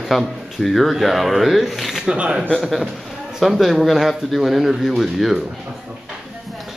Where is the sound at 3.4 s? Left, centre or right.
Centre.